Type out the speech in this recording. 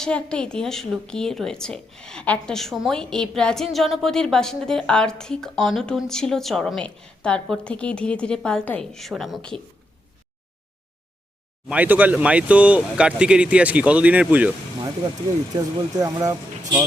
একটা ইতিহাস লুকিয়ে রয়েছে। একটা সময় এই প্রাচীন জনপদের বাসিন্দাদের আর্থিক অনটন ছিল চরমে। তারপর থেকেই ধীরে ধীরে পাল্টায় সোনামুখী। মাইতো কার্তিকের ইতিহাস কি? কতদিনের পুজো? মাইতো কার্তিকের ইতিহাস বলতে আমরা 6